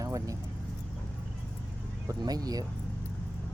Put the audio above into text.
วันนี้ คนไม่เยอะ